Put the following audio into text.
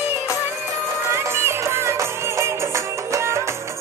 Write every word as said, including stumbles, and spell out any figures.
आने वाले हैं सैया।